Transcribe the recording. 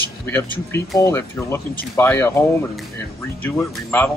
We have two people. If you're looking to buy a home and redo it, remodel